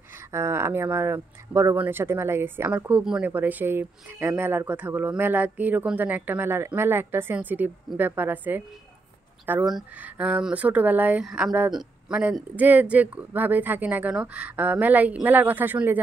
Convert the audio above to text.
আমি আমার বড় বোনের সাথে মেলায় গেছি। আমার খুব মনে পড়ে সেই মেলার কথাগুলো। মেলা কীরকম যেন একটা মেলা একটা সেন্সিটিভ ব্যাপার আছে। কারণ ছোটোবেলায় আমরা মানে যে যেভাবেই থাকি না কেন, মেলার কথা শুনলে।